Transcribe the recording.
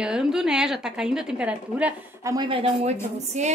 Né? Já tá caindo a temperatura. A mãe vai dar um oi pra você.